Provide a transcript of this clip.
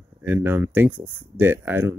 And I'm thankful that I don't